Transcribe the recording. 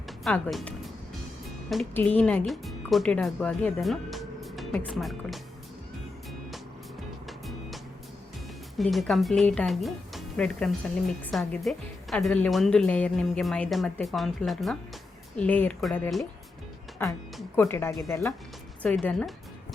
ಆಗೋಯ್ತು ನೋಡಿ. ಕ್ಲೀನಾಗಿ ಕೋಟೆಡ್ ಆಗುವಾಗೆ ಅದನ್ನು ಮಿಕ್ಸ್ ಮಾಡ್ಕೊಳ್ಳಿ. ಇದೀಗ ಕಂಪ್ಲೀಟಾಗಿ ಬ್ರೆಡ್ ಕ್ರಮ್ಸಲ್ಲಿ ಮಿಕ್ಸ್ ಆಗಿದೆ. ಅದರಲ್ಲಿ ಒಂದು ಲೇಯರ್ ನಿಮಗೆ ಮೈದಾ ಮತ್ತು ಕಾರ್ನ್ಫ್ಲವರ್ನ ಲೇಯರ್ ಕೂಡ ಅದರಲ್ಲಿ ಕೋಟೆಡ್ ಆಗಿದೆ ಅಲ್ಲ. ಸೊ ಇದನ್ನು